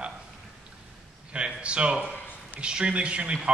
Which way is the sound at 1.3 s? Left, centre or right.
Right.